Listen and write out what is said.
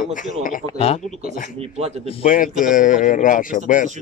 Первого, ну пока я не буду казати, що мені платять, не Bad, платять. Russia, bad.